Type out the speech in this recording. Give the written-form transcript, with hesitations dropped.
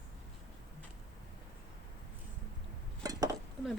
Buna.